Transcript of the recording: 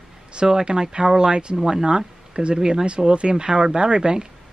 So I can like power lights and whatnot, because it'll be a nice little lithium powered battery bank.